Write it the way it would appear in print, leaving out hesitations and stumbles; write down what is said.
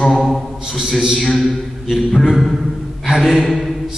Sous ses yeux, il pleut. Allez,